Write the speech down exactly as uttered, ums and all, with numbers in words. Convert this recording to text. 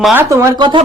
মা, তোমার কথা।